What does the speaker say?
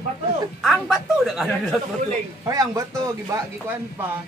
Ang bato na kanon bato. Hoy, ang bato, giba, gikuan pa.